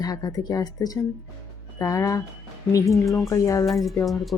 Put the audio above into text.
ঢাকা থেকে আসতে চান তারা মিহিন লঙ্কা এয়ারলাইন্স ব্যবহার।